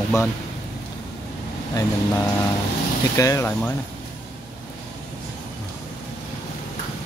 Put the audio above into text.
Một bên đây mình thiết kế lại mới nè.